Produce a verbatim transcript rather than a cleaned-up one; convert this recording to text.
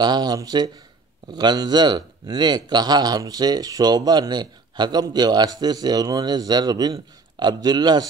कहा हमसे गंजर ने कहा हमसे शोबा ने हकम के वास्ते से उन्होंने ज़र बिन अब्दुल्ला।